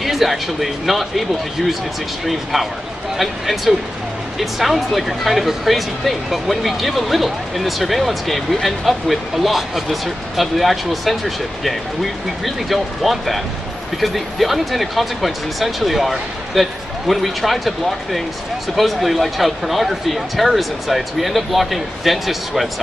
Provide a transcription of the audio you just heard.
Is actually not able to use its extreme power. And so it sounds like a kind of a crazy thing, but when we give a little in the surveillance game, we end up with a lot of the actual censorship game. We really don't want that, because the unintended consequences essentially are that when we try to block things supposedly like child pornography and terrorism sites, we end up blocking dentists' websites.